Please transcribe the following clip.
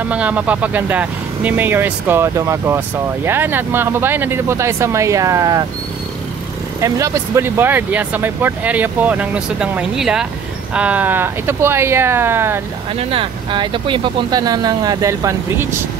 Mga mapapaganda ni Mayor Isko Domagoso. Yan, at mga kababayan, nandito po tayo sa may M. Lopez Boulevard, yan, sa may port area po ng lungsod ng Maynila. Ito po ay ito po yung papunta na ng Delpan Bridge.